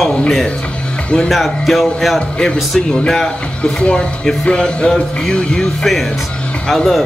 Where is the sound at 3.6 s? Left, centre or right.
Centre.